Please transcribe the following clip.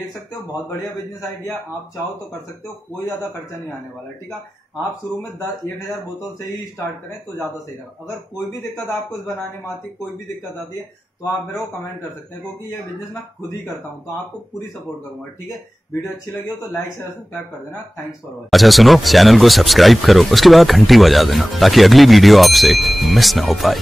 देख सकते हो बहुत बढ़िया बिजनेस आइडिया, आप चाहो तो कर सकते हो, कोई ज्यादा खर्चा नहीं आने वाला, ठीक है। आप शुरू में 1000 बोतल से ही स्टार्ट करें तो ज्यादा सही रहेगा। अगर कोई भी दिक्कत आपको इस बनाने में आती है, कोई भी दिक्कत आती है तो आप मेरे को कमेंट कर सकते हैं, क्योंकि ये बिजनेस मैं खुद ही करता हूँ, तो आपको पूरी सपोर्ट करूंगा, ठीक है। वीडियो अच्छी लगी हो तो like share subscribe कर देना। Thanks for watching. अच्छा सुनो, चैनल को सब्सक्राइब करो, उसके बाद घंटी बजा देना ताकि अगली वीडियो आपसे मिस ना हो पाए।